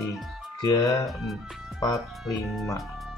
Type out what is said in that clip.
3, 4, 5.